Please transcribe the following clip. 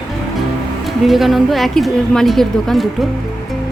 বিবেকানন্দ একই মালিকের দোকান দুটো।